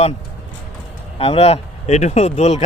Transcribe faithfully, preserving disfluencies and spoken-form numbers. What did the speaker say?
আমরা একটু দোল।